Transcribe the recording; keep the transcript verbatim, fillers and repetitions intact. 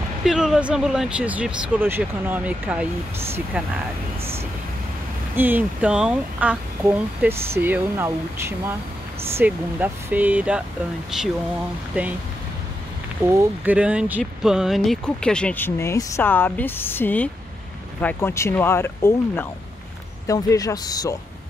Pílulas ambulantes de Psicologia Econômica e Psicanálise. E então aconteceu na última segunda-feira, anteontem, o grande pânico que a gente nem sabe se vai continuar ou não. Então veja só.